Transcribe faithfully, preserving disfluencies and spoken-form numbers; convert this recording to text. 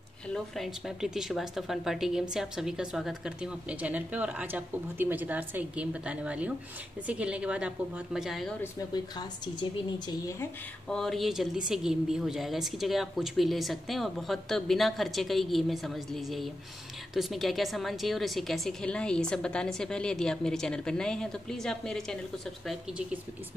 Hello friends, मैं Preeti Srivastava fun party game से आप सभी का स्वागत करती हूँ अपने चैनल पे। और आज आपको बहुत ही मज़ेदार सा एक गेम बताने वाली हूँ। इसे खेलने के बाद आपको बहुत मज़ा आएगा और इसमें कोई ख़ास चीज़ें भी नहीं चाहिए है और ये जल्दी से गेम भी हो जाएगा। इसकी जगह आप कुछ भी ले सकते हैं और बहुत बिना खर्चे का ही गेम है, समझ लीजिए ये। तो इसमें क्या क्या सामान चाहिए और इसे कैसे खेलना है ये सब बताने से पहले यदि आप मेरे चैनल पर नए हैं तो प्लीज़ आप मेरे चैनल को सब्सक्राइब कीजिए कि इसमें।